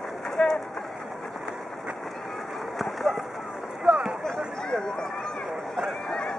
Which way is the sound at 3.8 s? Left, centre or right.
Right.